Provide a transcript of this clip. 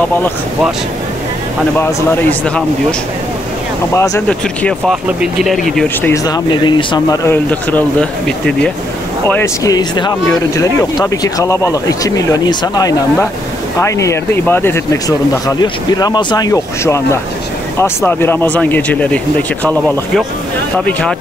Kalabalık var. Hani bazıları izdiham diyor. Ama bazen de Türkiye farklı bilgiler gidiyor. İşte izdiham nedeniyle insanlar öldü, kırıldı, bitti diye. O eski izdiham görüntüleri yok. Tabii ki kalabalık. 2 milyon insan aynı anda aynı yerde ibadet etmek zorunda kalıyor. Bir Ramazan yok şu anda. Asla bir Ramazan gecelerindeki kalabalık yok. Tabii ki.